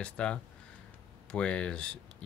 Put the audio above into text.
Esta, pues.